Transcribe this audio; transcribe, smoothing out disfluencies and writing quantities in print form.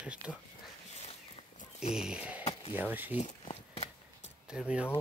Esto. Y a ver si terminamos.